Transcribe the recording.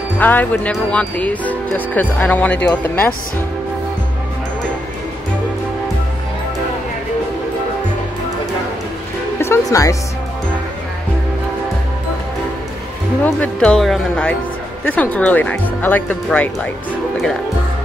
I would never want these just because I don't want to deal with the mess. This one's nice. A little bit duller on the nights. This one's really nice. I like the bright lights. Look at that.